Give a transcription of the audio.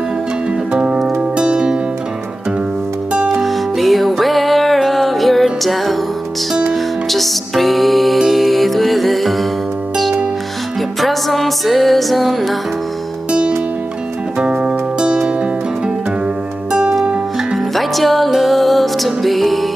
Be aware of your doubt, just breathe with it. Your presence is enough. Invite your love to be.